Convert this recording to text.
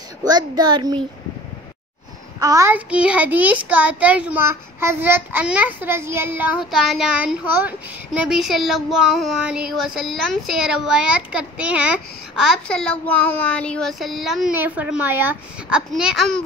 वद्दारमी। आज की हदीस का तर्जुमा हज़रत अनस रज़ी अल्लाह तआला अन्हु नबी सल्लल्लाहु अलैहि वसल्लम से रवायत करते हैं। आप सल्लल्लाहु अलैहि वसल्लम ने फरमाया, अपने।